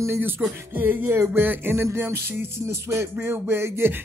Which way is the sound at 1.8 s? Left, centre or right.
Right.